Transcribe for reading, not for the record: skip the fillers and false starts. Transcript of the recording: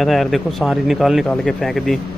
यार देखो सारी निकाल निकाल के फेंक दी।